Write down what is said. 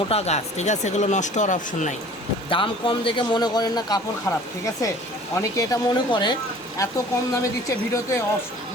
মোটা গাছ, ঠিক আছে, এগুলো নষ্ট হওয়ার অপশন নাই। দাম কম দেখে মনে করেন না কাপড় খারাপ, ঠিক আছে। অনেকে এটা মনে করে এত কম দামে দিচ্ছে ভিডিওতে।